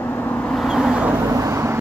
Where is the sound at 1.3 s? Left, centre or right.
Right.